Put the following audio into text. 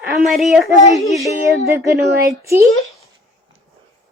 మరి ఒక శిష్యుడి యొద్దకును వచ్చి.